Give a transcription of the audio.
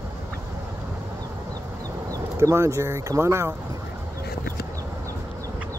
Come on, Jerry. Come on out.